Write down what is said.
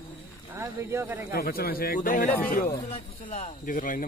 Video करेगा। गेजेराव लायनो।